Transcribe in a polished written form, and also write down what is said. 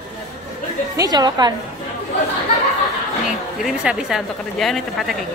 Ini colokan. Nih, jadi bisa-bisa untuk kerjaan nih tempatnya kayak gini.